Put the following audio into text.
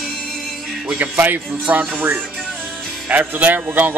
We can fade from front to rear. After that, we're going to go